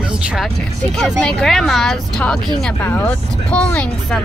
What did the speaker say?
Truck because my grandma's talking about pulling some.